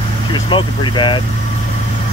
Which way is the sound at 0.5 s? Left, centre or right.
Centre.